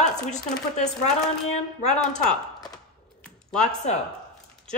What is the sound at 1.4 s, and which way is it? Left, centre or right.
Speech, left.